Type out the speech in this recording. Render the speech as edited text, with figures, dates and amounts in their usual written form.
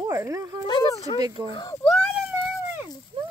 Gourd. I know how is such a big gourd. Watermelon!